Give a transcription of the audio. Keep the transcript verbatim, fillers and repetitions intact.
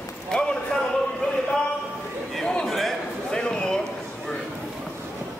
Y'all wanna tell them what we really about? Yeah, we can do that. Say no more. Word.